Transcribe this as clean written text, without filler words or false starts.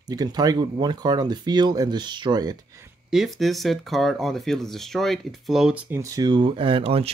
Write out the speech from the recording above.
You can target one card on the field and destroy it. If this said card on the field is destroyed, it floats into an